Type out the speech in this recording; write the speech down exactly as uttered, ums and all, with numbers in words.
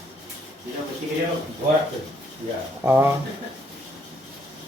હા.